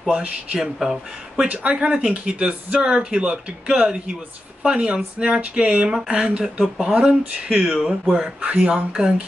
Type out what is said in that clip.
was Jimbo, which I kind of think he deserved. He looked good. He was funny on Snatch Game. And the bottom two were Priyanka and